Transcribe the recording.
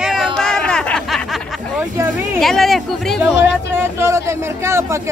Barra. Oye, vi. Ya lo descubrimos. Yo voy a traer todos los del mercado para que